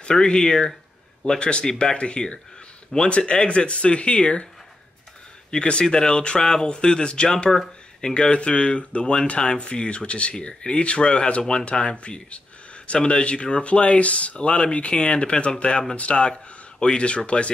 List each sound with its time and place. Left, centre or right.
0.0 s speech: centre
5.5 s speech: centre